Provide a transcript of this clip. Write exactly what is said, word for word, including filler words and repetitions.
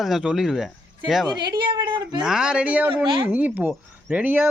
நான் சொல்லிடுவேன். ஏவா? ரெடியா விட. நான் ரெடியாக, நீ நீ போ ரெடியாக.